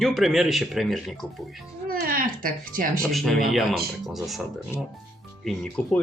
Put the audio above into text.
Dniu premiery się premier nie kupuje. Ach, tak chciałam się No przynajmniej ja mam wyłamać. taką zasadę. No, inni kupują.